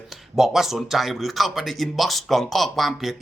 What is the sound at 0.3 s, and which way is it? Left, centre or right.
Speech, centre.